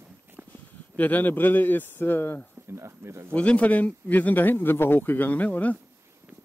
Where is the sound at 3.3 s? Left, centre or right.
Left.